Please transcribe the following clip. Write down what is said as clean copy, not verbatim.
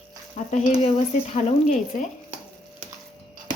आता हे व्यवस्थित हलवून घ्यायचं आहे.